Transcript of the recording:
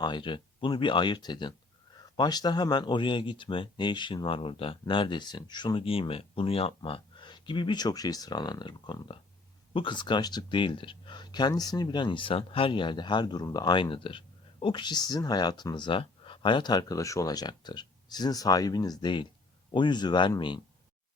Ayrı. Bunu bir ayırt edin. Başta hemen oraya gitme, ne işin var orada, neredesin, şunu giyme, bunu yapma gibi birçok şey sıralanır bu konuda. Bu kıskançlık değildir. Kendisini bilen insan her yerde, her durumda aynıdır. O kişi sizin hayatınıza hayat arkadaşı olacaktır. Sizin sahibiniz değil. O yüzü vermeyin.